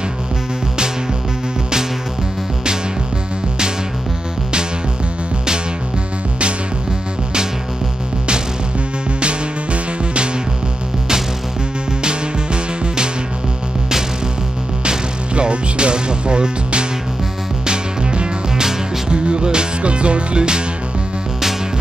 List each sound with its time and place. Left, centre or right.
9.2 s music: right
14.9 s music: right